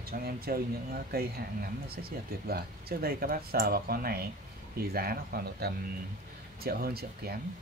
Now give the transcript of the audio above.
Cho anh em chơi những cây hạ ngắm rất là tuyệt vời. Trước đây các bác sờ vào con này thì giá nó khoảng độ tầm triệu hơn triệu kém.